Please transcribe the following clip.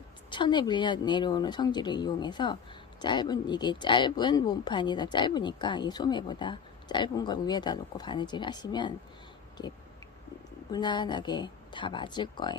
천에 밀려 내려오는 성질을 이용해서 이게 짧은 몸판이 더 짧으니까 이 소매보다 짧은 걸 위에다 놓고 바느질 하시면 이게 무난하게 다 맞을 거예요.